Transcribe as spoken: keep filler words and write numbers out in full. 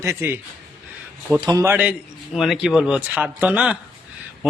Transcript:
উঠেছি প্রথমবারে, মানে কি বলবো, ছাদ তো না।